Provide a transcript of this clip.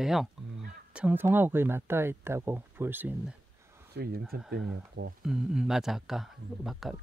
청송하고 거의 맞닿아 있다고 볼 수 있는. 저기 영천댐이었고. 맞아, 아까.